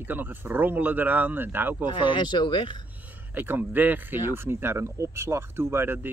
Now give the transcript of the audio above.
Je kan nog even rommelen eraan en daar ook wel van. En zo weg. Je kan weg en je hoeft niet naar een opslag toe waar dat ding.